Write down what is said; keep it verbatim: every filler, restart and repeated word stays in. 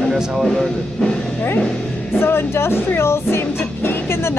And that's how I learned it. Right. So industrial seemed to peak in the